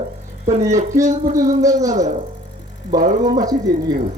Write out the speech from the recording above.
पण 21 पटी सुंदर झालं. बाळूमामाची देणगी होती.